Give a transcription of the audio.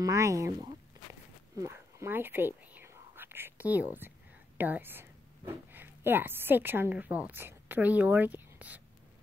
My animal, my favorite animal, electric eels, does. It has 600 volts, 3 organs.